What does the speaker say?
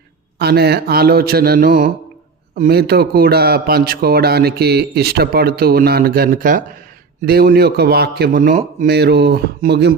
అనే ఆలోచనను మీతో కూడా పంచుకోవడానికి ఇష్టపడుతూ ఉన్నాను. కనుక దేవుని యొక్క వాక్యమును మీరు ముగింపు.